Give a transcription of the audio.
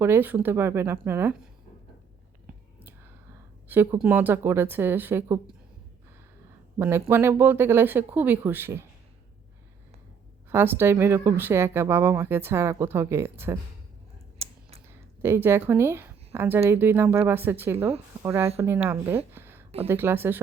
পরে শুনতে পারবেন আপনারা। সে খুব মজা করেছে, সে খুব মানে মানে বলতে গেলে সে খুবই খুশি। ফার্স্ট টাইম এরকম সে একা বাবা মাকে ছাড়া কোথাও গিয়েছে। তো এই যে এখনই আনজার এই 2 নাম্বার বাসে ছিল, ওরা এখনই নামবে, ওদের ক্লাসের।